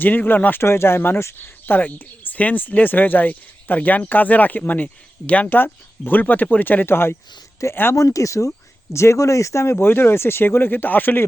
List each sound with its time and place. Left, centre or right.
0.0 s speech: left
0.6 s speech: left
7.6 s speech: left
9.7 s speech: left